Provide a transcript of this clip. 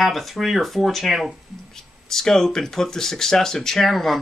Have a 3 or 4 channel scope and put the successive channel numbers.